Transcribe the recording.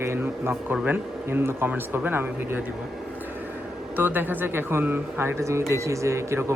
Knock করবেন, comments করবেন, আমি ভিডিও দিব। তো দেখা যাক, এখন আরেকটা জিনিস দেখি যে কীরকম।